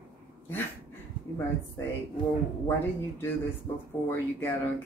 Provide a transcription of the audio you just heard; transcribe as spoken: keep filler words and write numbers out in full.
You might say, well, why didn't you do this before you got on